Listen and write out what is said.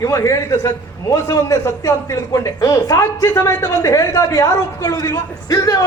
ಇವ ಹೇಳಿದ ಮೋಸವನ್ನೇ ಸತ್ಯ ಅಂತ ತಿಳಿದುಕೊಂಡೆ. ಸಾಕ್ಷಿ ಸಮೇತ ಬಂದು ಹೇಳಿದಾಗ ಯಾರು ಒಪ್ಕೊಳ್ಳುವುದಿಲ್ವಾ? ಇಲ್ಲದೆ.